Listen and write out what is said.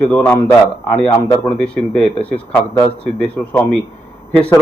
दोन आमदार आणि आमदार प्रणिती शिंदे तसेच खासदार सिद्धेश्वर स्वामी हे सर्व.